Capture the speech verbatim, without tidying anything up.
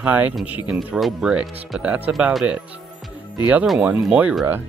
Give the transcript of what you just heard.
Hide and she can throw bricks, but that's about it. The other one, Moira,